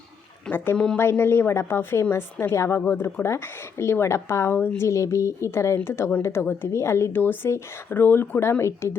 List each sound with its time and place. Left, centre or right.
0.5 s a woman's voice: left
2.8 s a woman's voice: left
4.8 s speech: left
6.7 s speech: left
7.1 s speech: left